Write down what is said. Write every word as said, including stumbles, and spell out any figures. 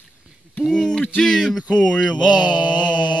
Путін хуйло!